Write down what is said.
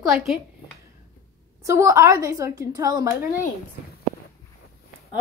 Like it. So what are they so I can tell them by their names?